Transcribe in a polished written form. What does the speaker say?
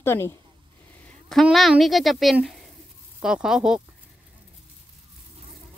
ตัวนี้ ข้างล่างนี่ก็จะเป็นกข6